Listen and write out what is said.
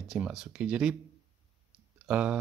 Matsuki. Jadi